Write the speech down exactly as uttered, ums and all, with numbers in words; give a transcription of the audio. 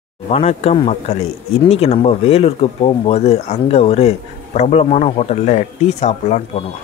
வணக்கம் மக்களே, இன்றைக்கி நம்ம வேலூருக்கு போகும்போது அங்கே ஒரு பிரபலமான ஹோட்டலில் டீ சாப்பிட்லான்னு போனோம்.